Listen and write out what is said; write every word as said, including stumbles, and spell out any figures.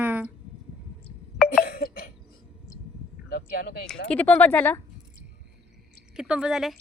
डबकी आणू का इकडं? किती पंपात झालं? किती पंप झाले?